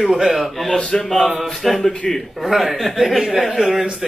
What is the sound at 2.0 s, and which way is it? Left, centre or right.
Speech, left.